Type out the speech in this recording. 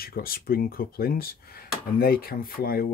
You've got spring couplings and they can fly away.